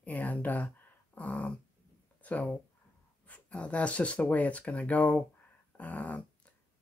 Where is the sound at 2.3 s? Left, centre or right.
Centre.